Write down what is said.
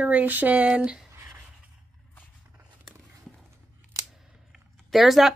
There's that